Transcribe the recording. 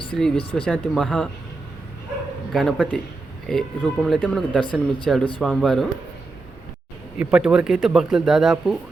శ్రీ విశ్వశాంతి మహా గణపతి రూపంలో అయితే మనకు దర్శనమిచ్చాడు స్వామివారు. ఇప్పటి వరకు అయితే భక్తులు దాదాపు